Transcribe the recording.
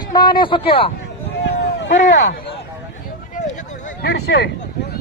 कृष्णा आणि सुक्या सूर्या 150.